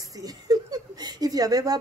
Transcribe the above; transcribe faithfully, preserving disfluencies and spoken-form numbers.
If you have ever